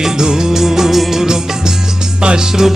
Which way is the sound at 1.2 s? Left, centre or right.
Right.